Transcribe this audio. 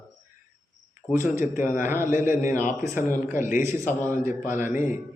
కూర్చొని చెప్తే లేదు నేను ఆఫీసర్ కనుక లేచి సమాధానం చెప్పాలని.